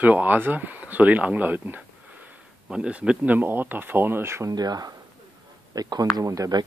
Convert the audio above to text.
Zur Oase, zu den Anglerhütten. Man ist mitten im Ort, da vorne ist schon der Eckkonsum und der Beck.